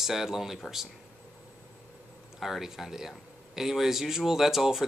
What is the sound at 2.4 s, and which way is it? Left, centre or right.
Speech, centre.